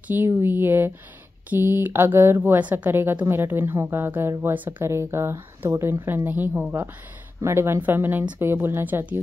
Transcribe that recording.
की हुई है कि अगर वो ऐसा करेगा तो मेरा ट्विन होगा, अगर वो ऐसा करेगा तो वो ट्विन फ्लेम नहीं होगा। मैं डिवाइन फेमिनाइंस को ये बोलना चाहती हूँ।